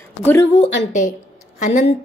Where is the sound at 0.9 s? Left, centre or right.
Left.